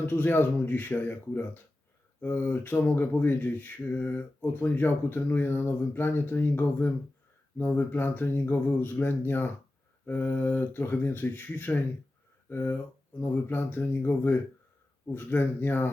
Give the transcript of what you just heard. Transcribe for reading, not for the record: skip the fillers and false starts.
Entuzjazmu dzisiaj akurat. Co mogę powiedzieć? Od poniedziałku trenuję na nowym planie treningowym. Nowy plan treningowy uwzględnia trochę więcej ćwiczeń. Nowy plan treningowy uwzględnia.